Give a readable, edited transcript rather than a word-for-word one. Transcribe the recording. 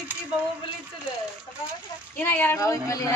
ಇನ್ನ ಎರಡು.